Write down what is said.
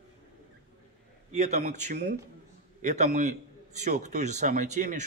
И это мы к чему? Это мы все к той же самой теме.